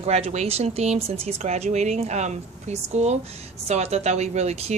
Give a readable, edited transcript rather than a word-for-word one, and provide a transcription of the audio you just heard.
Graduation theme since he's graduating preschool, so I thought that would be really cute.